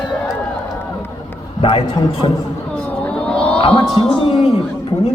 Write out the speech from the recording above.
나의 청춘. 아마 G.O.D 본인.